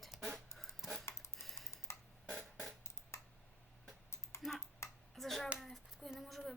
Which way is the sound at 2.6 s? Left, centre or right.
Left.